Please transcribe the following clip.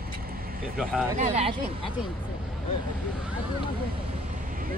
كيف لوحات؟ لا لا، عجين عجين.